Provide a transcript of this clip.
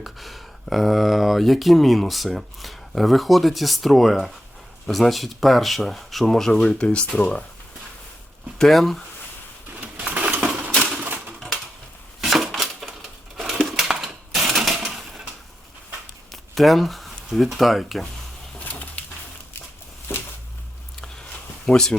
Які мінуси? Виходить із строя. Значить, перше, що може вийти із строя. Тен. Тен від тайки. Ось він.